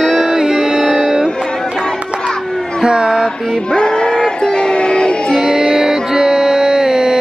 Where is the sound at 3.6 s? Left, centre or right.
Left.